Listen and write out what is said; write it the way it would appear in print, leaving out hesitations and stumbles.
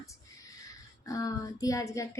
দিয়ে আজকে একটা।